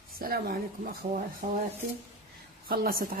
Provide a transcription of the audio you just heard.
السلام عليكم اخواتي، خلصت.